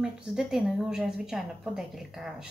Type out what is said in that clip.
Ми тут з дитиною вже, звичайно, по декілька.